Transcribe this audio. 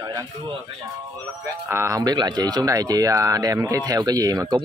Không biết là chị xuống đây chị đem cái theo cái gì mà cúng.